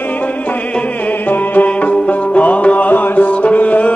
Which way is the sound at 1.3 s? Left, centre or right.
Left.